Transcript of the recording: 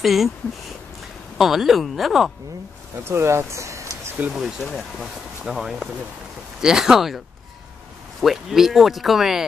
Fin. Åh, vad lugn den var. Mm. Jag trodde att skulle bry sig mer, men det har jag inte blivit. Ja, vi återkommer.